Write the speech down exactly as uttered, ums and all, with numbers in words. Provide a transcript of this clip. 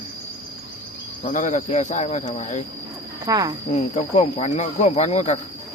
ตอนนั้นก็จะแก่ทรายมาถวาย ค่ะ อืมกับความฝันเนาะความฝันว่ากับ